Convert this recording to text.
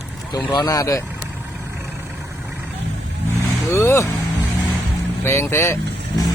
จมล้อหน้าด้วย เออ แรงแท้